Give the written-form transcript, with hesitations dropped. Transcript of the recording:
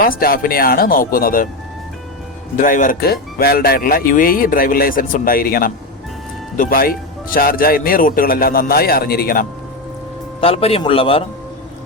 സ്റ്റാഫിനെയാണ് നോക്കുന്നത്. ഡ്രൈവർക്ക് വാലിഡ് ആയിട്ടുള്ള UAE driving licence ഉണ്ടായിരിക്കണം. ദുബായ്, ഷാർജ എന്നീ റൂട്ടുകളെല്ലാം നന്നായി അറിഞ്ഞിരിക്കണം. താല്പര്യമുള്ളവർ.